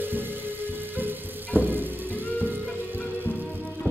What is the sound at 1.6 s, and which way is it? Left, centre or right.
Music, right.